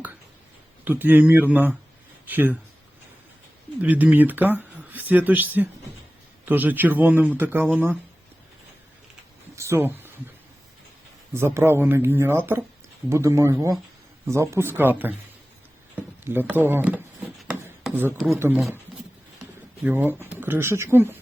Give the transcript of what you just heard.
Тут є мірна ще відмітка в сіточці. Теж червоним така вона. Все. Заправлений генератор. Будемо його запускати. Для того закрутимо його кришечку.